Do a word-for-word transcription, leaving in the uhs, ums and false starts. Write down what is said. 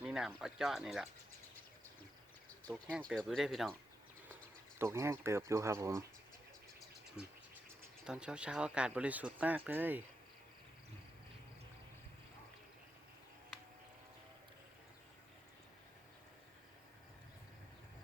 มีน้ำอ้อเจาะนี่แหละ ตกแห้งเติบอยู่เด้พี่น้อง ตกแห้งเติบอยู่ครับผม ตอนเช้าๆอากาศบริสุทธิ์มากเลย